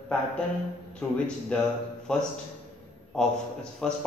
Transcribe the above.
Pattern through which the first part.